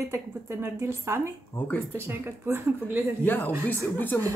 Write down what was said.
Petek boste naredili sami, Okej. Boste še enkrat pogledali. Ja, v bistvu.